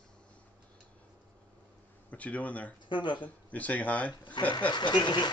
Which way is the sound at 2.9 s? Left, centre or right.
Left.